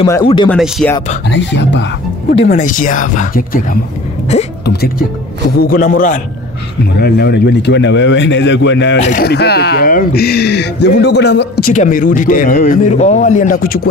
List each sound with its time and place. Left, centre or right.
0.0 s speech: centre
0.6 s speech: centre
1.3 s speech: left